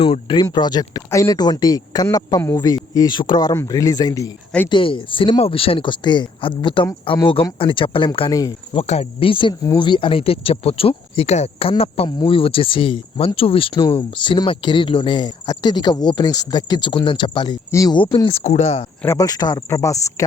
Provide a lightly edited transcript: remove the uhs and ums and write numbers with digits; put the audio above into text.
Dream project అయినటువంటి Kannappa movie ఈ శుక్రవారం రిలీజ్ అయింది. అయితే సినిమా విషయానికి వస్తే అద్భుతం అమోఘం అని చెప్పలేం, కానీ ఒక డీసెంట్ మూవీ అని అయితే చెప్పొచ్చు. ఇక కన్నప్ప మూవీ వచ్చేసి మంచు విష్ణు సినిమా కెరీర్ లోనే అత్యధిక ఓపెనింగ్స్ దక్కించుకుందని చెప్పాలి. ఈ ఓపెనింగ్స్ కూడా రెబల్ స్టార్ ప్రభాస్.